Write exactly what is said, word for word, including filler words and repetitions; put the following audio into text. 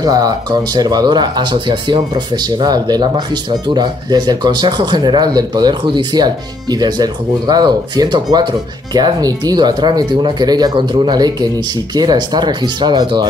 La conservadora Asociación Profesional de la Magistratura, desde el Consejo General del Poder Judicial y desde el Juzgado ciento cuatro, que ha admitido a trámite una querella contra una ley que ni siquiera está registrada todavía.